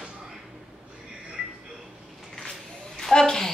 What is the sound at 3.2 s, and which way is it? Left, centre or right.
Speech, centre.